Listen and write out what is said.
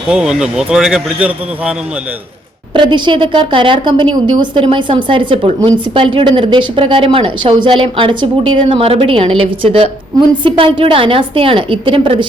അപ്പോൾ ഒന്ന് മൂത്രമൊഴിക്കാൻ പിടിച്ചു നിർത്തുന്ന സാധനമൊന്നുമല്ല ഇത്. പ്രതിഷേധക്കാർ കരാർ കമ്പനി ഉദ്യോഗസ്ഥരുമായി സംസാരിച്ചപ്പോൾ മുനിസിപ്പാലിറ്റിയുടെ നിർദ്ദേശപ്രകാരമാണ് ശൗചാലയം അടച്ചുപൂട്ടിയതെന്ന മറുപടിയാണ് ലഭിച്ചത്. മുനിസിപ്പാലിറ്റിയുടെ അനാസ്ഥയാണ് ഇത്തരം.